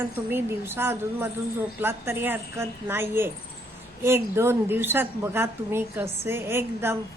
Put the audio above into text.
तुम्ही दिवसा अधूनमधून झोपलात तरी हरकत नाहीये. 1-2 दिवसात बघा तुम्ही कसे एकदम.